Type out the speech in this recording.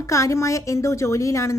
കാര്യമായ എന്തോ ജോലിയിലാണെന്ന്.